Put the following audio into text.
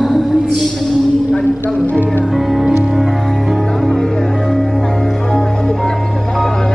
情。